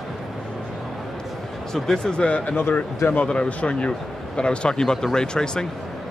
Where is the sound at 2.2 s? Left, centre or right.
Left.